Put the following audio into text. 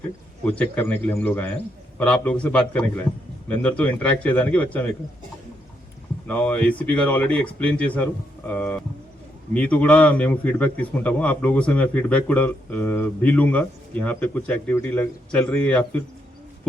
वो चेक करने के लिए हम लोग आए हैं और आप लोगों से बात करने के लिए आए हैं। మీ అందరితో ఇంటరాక్ట్ చేయడానికి వచ్చాము ఇక్కడ. నా ఏసీపీ గారు ఆల్రెడీ ఎక్స్ప్లెయిన్ చేశారు. మీతో కూడా మేము ఫీడ్బ్యాక్ తీసుకుంటాము. आप लोगों से मैं फीडबैक కూడా भी लूंगा कि यहाँ पे कुछ एक्टिविटी चल रही है या फिर।